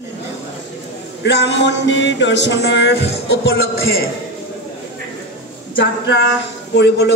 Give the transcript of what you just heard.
ৰাম মন্দিৰ দৰ্শনৰ উপলক্ষে যাত্ৰা কৰিবলৈ।